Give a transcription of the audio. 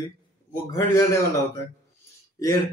वो घर जाने वाला होता है। एयर।